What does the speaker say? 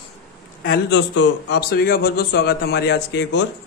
Hello दोस्तों, आप सभी का बहुत बहुत स्वागत है हमारी आज के एक और।